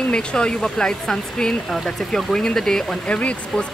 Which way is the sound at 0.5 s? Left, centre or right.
Centre.